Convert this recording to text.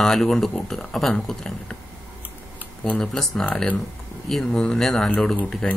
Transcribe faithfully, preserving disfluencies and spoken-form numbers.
നാല് കൊണ്ട് കൂട്ടുക, അപ്പോൾ നമുക്ക് ഉത്തരം കിട്ടും. മൂന്ന് പ്ലസ് നാല് എന്ന്. ഈ മൂന്നിനെ നാലിലോട് കൂട്ടിക്കഴിഞ്ഞാൽ.